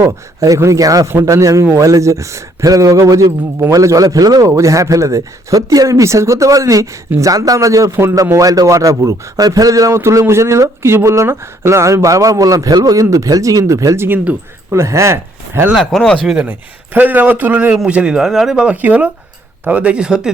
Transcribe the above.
আর এখনই ক্যামেরা ফোনটা নিয়ে আমি মোবাইলে যে ফেলে দেবো। ওকে বলছি, মোবাইলে জলে ফেলে দেবো? বলছি, হ্যাঁ, ফেলে দে। সত্যি আমি বিশ্বাস করতে পারিনি, জানতাম না যে ওর ফোনটা, মোবাইলটা ওয়াটার প্রুফ। আমি ফেলে দিলাম, ও তুলে মুছে নিল, কিছু বললো না। না, আমি বারবার বললাম, ফেলবো কিন্তু, ফেলছি কিন্তু, ফেলছি কিন্তু। বললো, হ্যাঁ, ফেল না, কোনো অসুবিধা নেই। ফেলে দিলাম, ও তুলে নিয়ে মুছে নিল। আমি, আরে বাবা, কী হলো? তারপর দেখছি সত্যি।